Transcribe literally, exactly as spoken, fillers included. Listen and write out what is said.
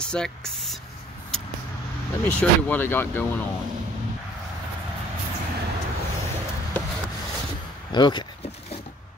S X. Let me show you what I got going on. Okay.